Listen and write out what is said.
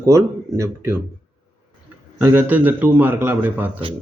கோள் நெப்டியூன். அதுக்கடுத்து இந்த 2 மார்க்கெலாம் அப்படியே பார்த்தாங்க.